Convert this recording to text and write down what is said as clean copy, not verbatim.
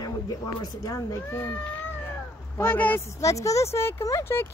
And we get one more sit down, and they can. Come on, guys. Let's go this way. Come on, Drake.